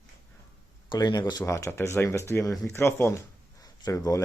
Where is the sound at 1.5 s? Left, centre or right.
Left.